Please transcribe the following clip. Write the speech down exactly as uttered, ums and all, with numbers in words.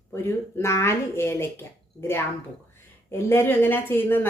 ഒരു നാല് ഏലക്ക, ഗ്രാമ്പു. എല്ലാവരും എങ്ങനെയാണ് ചെയ്യുന്നതെന്ന്.